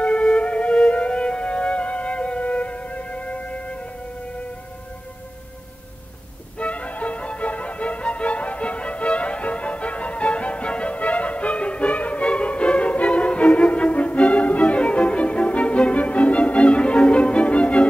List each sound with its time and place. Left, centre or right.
0.0 s music: left
6.6 s music: left